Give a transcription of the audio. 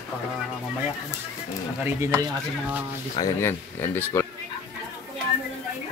Para mamaya, ano, naka-ready na rin ang ating mga disco. Ayan yan. Yan disco.